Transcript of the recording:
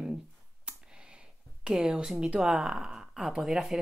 Que os invito a poder hacer.